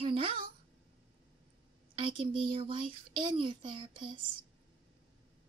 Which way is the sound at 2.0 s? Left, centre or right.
Centre.